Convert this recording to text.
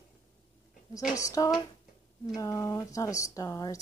Is that a star? No, it's not a star. It's